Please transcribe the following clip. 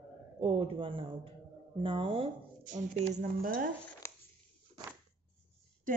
Odd one out. Now on page number